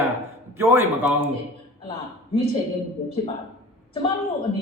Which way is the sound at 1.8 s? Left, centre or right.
Centre.